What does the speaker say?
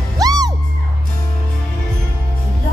Woo!